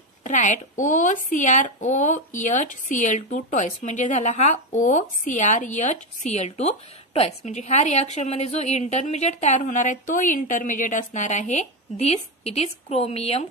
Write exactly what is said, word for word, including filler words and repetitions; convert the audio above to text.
Write O C R O H C L two twice म्हणजे झाला हा O C R H C L two twice. म्हणजे ह्या reaction मध्ये जो इंटरमिजिएट तयार होणार आहे तो इंटरमिजिएट असणार आहे this, it is chromium.